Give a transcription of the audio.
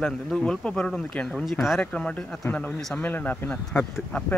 ಒಂದು ಒಲ್ಪ ಬರಡೊಂದು ಕೇಂದ್ರ ಒಂಜಿ ಕಾರ್ಯಕ್ರಮ ಅತ್ತ ಒಂಜಿ ಸಮ್ಮೇಳನ ಆಪಿನ ಹತ್ತು. ಅಪ್ಪೆ.